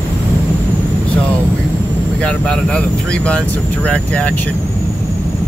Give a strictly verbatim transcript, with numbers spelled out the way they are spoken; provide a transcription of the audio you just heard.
So we, we got about another three months of direct action.